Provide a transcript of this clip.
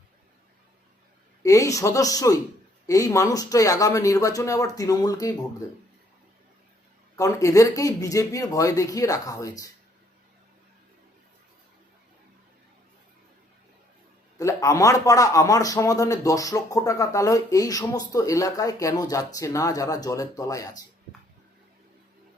এই সদস্যই, এই মানুষটাই আগামী নির্বাচনে আবার তৃণমূলকেই ভোট দেবে, কারণ এদেরকেই বিজেপির ভয় দেখিয়ে রাখা হয়েছে। তাহলে আমার পাড়া আমার সমাধানে 10 লক্ষ টাকা তাহলে এই সমস্ত এলাকায় কেন যাচ্ছে না যারা জলের তলায় আছে?